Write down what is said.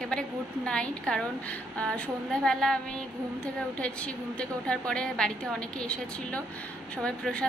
একেবারে good night, কারণ সন্ধ্যাবেলা আমি ঘুম থেকে উঠেছি। ঘুম থেকে ওঠার পরে বাড়িতে অনেকে এসেছিল, সবাই প্রসাদ।